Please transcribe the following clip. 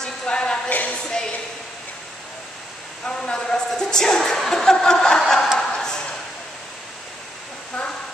You glad I didn't say, I don't know the rest of the joke. Huh?